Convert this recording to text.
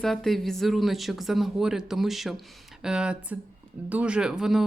Візеруночок з ангори, тому що це дуже воно.